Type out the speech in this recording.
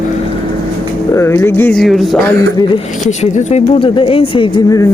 Böyle geziyoruz, A101'i keşfediyoruz ve burada da en sevdiğim ürün.